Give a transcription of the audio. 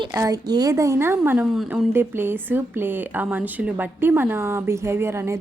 ఏదైనా మనం ఉండే ప్లేస్, ఆ మనుషులు బట్టి మన బిహేవియర్ అనేది.